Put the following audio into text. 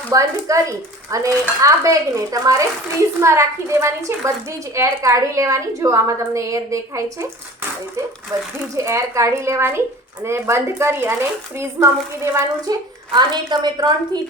બંધ કરી અને આ બેગને તમારે ફ્રીઝમાં રાખી દેવાની છે. બધી જ એર કાઢી લેવાની. જો, આમાં તમને એર દેખાય છે. આ રીતે બધી જ એર કાઢી લેવાની અને બંધ કરી અને ફ્રીઝમાં મૂકી દેવાનું છે. અને તમે 3થી